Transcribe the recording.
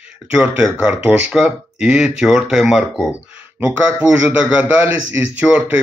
Тертая картошка и тертая морковь. Ну, как вы уже догадались, из тертой